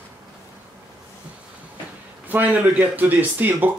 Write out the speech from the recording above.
Finally we get to the steelbook.